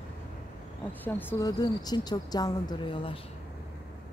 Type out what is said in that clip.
Akşam suladığım için çok canlı duruyorlar.